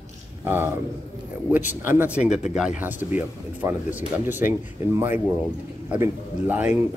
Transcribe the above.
Which I'm not saying that the guy has to be up in front of the scenes. I'm just saying in my world, I've been lying.